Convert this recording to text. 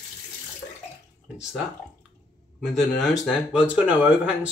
Rinse that. I'm under the nose now. Well, it's got no overhang,